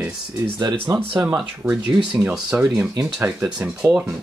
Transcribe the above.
Is that it's not so much reducing your sodium intake that's important.